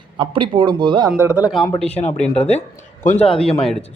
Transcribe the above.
அப்படி போடும்போது அந்த இடத்துல காம்படிஷன் அப்படின்றது கொஞ்சம் அதிகமாகிடுச்சு.